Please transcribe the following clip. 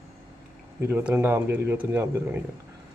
22 ampere, 25 ampere കാണിക്കാം.